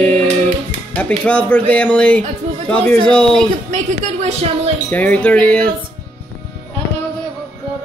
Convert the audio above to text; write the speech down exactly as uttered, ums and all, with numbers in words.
Happy twelfth birthday, Emily. Let's move it twelve years old. Make a, make a good wish, Emily. January thirtieth.